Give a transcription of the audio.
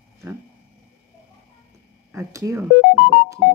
Tá? Aqui, ó, na boquinha.